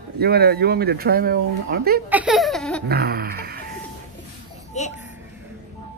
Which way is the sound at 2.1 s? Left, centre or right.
Centre.